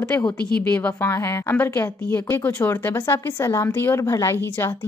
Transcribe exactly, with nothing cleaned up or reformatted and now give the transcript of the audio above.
औरतें होती ही बेवफा हैं। अंबर कहती है, कोई कुछ औरतें बस आपकी सलामती और भलाई ही चाहती।